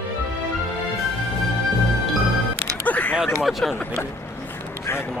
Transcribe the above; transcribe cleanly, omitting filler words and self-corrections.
Subscribe to my channel, nigga. Subscribe to my